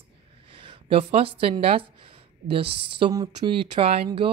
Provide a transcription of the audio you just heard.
The first thing that the sum three triangle.